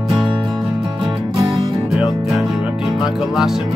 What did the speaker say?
Knelt down to empty my colostomy.